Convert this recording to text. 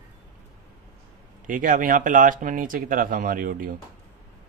ठीक है, अब यहाँ पे लास्ट में नीचे की तरफ है हमारी ऑडियो।